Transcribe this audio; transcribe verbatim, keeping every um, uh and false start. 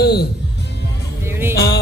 อ